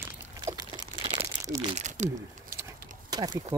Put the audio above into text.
여기. 빠삐코.